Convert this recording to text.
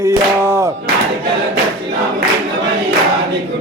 అయ్యా.